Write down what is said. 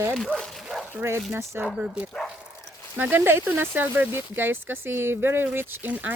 Red na silver beet. Maganda ito na silver beet, guys, kasi very rich in